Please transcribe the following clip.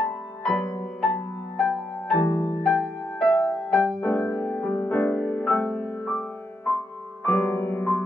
(no speech)